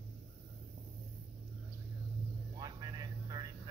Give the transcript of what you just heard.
1 minute 30.